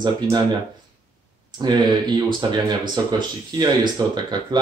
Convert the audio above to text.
Zapinania i ustawiania wysokości kija. Jest to taka